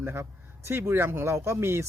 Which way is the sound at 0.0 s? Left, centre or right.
Right.